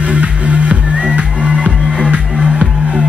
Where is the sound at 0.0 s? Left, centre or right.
Right.